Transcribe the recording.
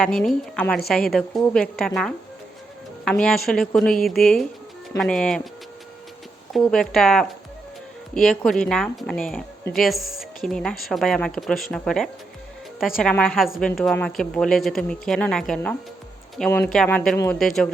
জানিনি, আমার চাহিদা খুব একটা না। আমি আসলে কোনো ঈদেই মানে খুব একটা ইয়ে করি না, মানে ড্রেস কিনি না। সবাই আমাকে প্রশ্ন করে। তাছাড়া আমার হাজব্যান্ডও আমাকে বলে যে তুমি কেন না কেন, এমনকি আমাদের মধ্যে ঝগড়া।